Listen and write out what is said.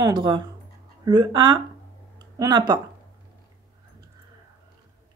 Le A, on n'a pas.